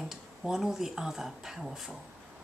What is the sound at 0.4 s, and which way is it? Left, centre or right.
A woman's voice, centre.